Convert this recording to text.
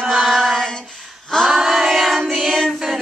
I am the infinite.